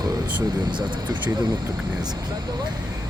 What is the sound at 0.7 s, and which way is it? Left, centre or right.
Speech, right.